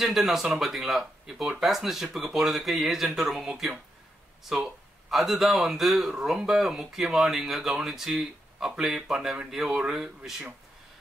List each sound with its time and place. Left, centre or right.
0.0 s speech: centre
5.1 s speech: centre